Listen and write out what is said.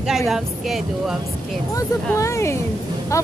Guys, I'm scared though. I'm scared. What's the point?